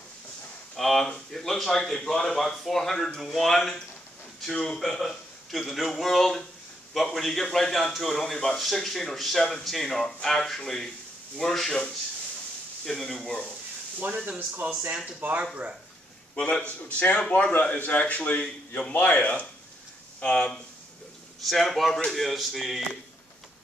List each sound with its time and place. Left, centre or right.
0.7 s a man's voice: centre
15.1 s speech: right
16.3 s a man's voice: left
21.5 s a man's voice: centre